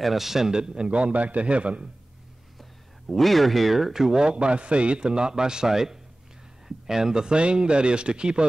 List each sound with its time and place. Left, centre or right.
0.0 s a man's voice: centre; by 1.9 s right
3.1 s a man's voice: centre